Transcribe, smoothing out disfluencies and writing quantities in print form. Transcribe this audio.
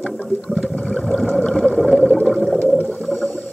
(no speech)